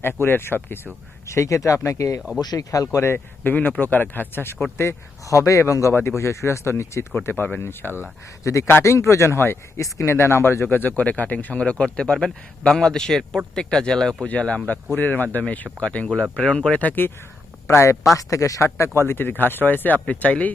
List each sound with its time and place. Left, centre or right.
0.0 s speech: left
1.3 s a man's voice: left
2.5 s speech: left
3.4 s speech: left
4.8 s a man's voice: left
5.9 s speech: left
6.1 s speech: left
7.3 s speech: left
8.4 s a man's voice: left; by 16.8 s centre
16.8 s speech: left
17.7 s a man's voice: left
18.2 s speech: left